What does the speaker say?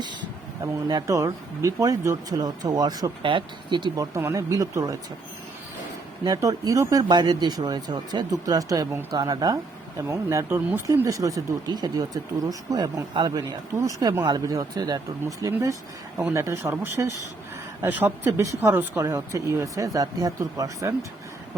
এবং ন্যাটোর বিপরীত জোট ছিল হচ্ছে ওয়ারশো প্যাক্ট, যেটি বর্তমানে বিলুপ্ত রয়েছে। ন্যাটোর ইউরোপের বাইরের দেশ রয়েছে হচ্ছে যুক্তরাষ্ট্র এবং কানাডা। এবং ন্যাটোর মুসলিম দেশ রয়েছে দুটি, সেটি হচ্ছে তুরস্ক এবং আলবেনিয়া। তুরস্ক এবং আলবেনিয়া হচ্ছে ন্যাটোর মুসলিম দেশ। এবং ন্যাটোর সর্বশেষ সবচেয়ে বেশি খরচ করে হচ্ছে ইউএসএ, যা 73%।